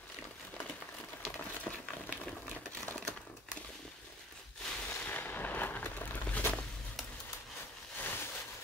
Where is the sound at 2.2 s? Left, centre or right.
Left.